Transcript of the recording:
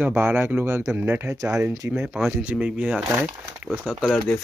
12 kilo का एकदम net है, 4 इंची में, 5 इंची में भी आता है। उसका कलर देख।